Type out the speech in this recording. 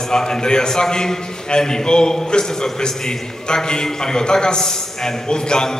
Andrea Saki, Andy O, Christopher Christie, Taki Panagiotakis, and Wolfgang